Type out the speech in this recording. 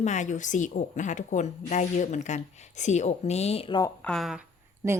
มาอยู่4อกนะคะ ทุกคนได้เยอะเหมือนกัน4อกนี้เรา